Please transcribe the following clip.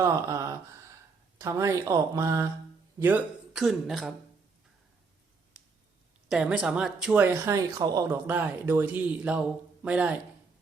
ทำให้ออกมาเยอะขึ้นนะครับ แต่ไม่สามารถช่วยให้เขาออกดอกได้โดยที่เราไม่ได้